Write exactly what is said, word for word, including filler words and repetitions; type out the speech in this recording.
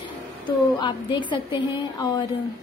तो आप देख सकते हैं। और।